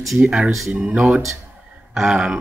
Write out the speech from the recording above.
TRC, not.